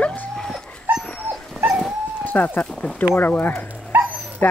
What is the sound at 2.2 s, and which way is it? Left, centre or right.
Speech, left.